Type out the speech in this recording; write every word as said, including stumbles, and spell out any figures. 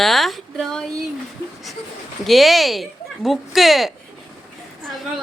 Drawing. K book.